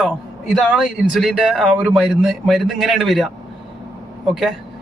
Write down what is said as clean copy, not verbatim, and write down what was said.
ഇതാണ് ഇൻസുലിൻ്റെ ആ ഒരു മരുന്ന് ഇങ്ങനെയാണ് വരിക. ഓക്കെ.